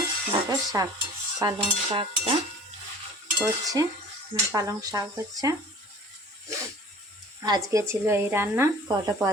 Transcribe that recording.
দেখো শাক, পালং শাকটা হচ্ছে, পালং শাক হচ্ছে। আজকে ছিল এই রান্না, কটা।